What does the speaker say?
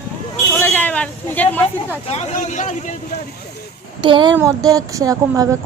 চলে যায় এবার নিজের মাসির কাছে। ট্রেনের মধ্যে সেরকমভাবে।